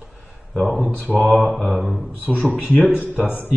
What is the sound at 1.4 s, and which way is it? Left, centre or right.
Speech, centre.